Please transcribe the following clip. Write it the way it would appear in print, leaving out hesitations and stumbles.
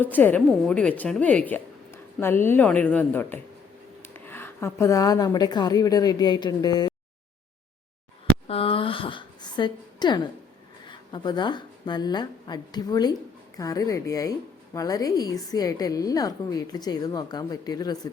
കുറച്ച് നേരം മൂടി വെച്ചാണ്ട് വേവിക്കുക. നല്ലോണം ഇരുന്ന് വെന്തോട്ടെ. അപ്പോൾ ദാ നമ്മുടെ കറി ഇവിടെ റെഡി ആയിട്ടുണ്ട്. ആഹാ, സെറ്റാണ്. അപ്പോൾ ദാ നല്ല അടിപൊളി കറി റെഡിയായി. വളരെ ഈസി ആയിട്ട് എല്ലാവർക്കും വീട്ടിൽ ചെയ്ത് നോക്കാൻ പറ്റിയൊരു റെസിപ്പി.